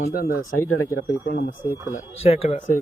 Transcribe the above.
வந்து அந்த சைடு அடைக்கிற பைப்பெலாம் நம்ம சேர்க்கல. சேர்க்கல.